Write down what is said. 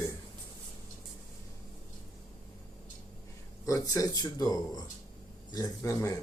Оце чудово, як на мене.